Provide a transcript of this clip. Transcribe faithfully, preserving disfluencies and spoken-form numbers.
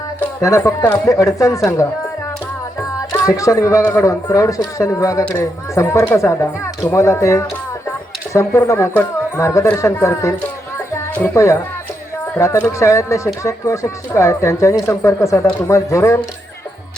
त्यांना फक्त आपली अडचण सांगा. शिक्षण विभागाकडून प्रौढ शिक्षण विभागाकडे संपर्क साधा, तुम्हाला ते संपूर्ण मोफत मार्गदर्शन करतील. कृपया प्राथमिक शाळेतले शिक्षक किंवा शिक्षिका आहेत त्यांच्याशी संपर्क साधा, तुम्हाला जरूर.